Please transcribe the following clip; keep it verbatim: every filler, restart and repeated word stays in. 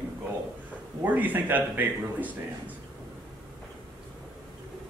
Goal. Where do you think that debate really stands?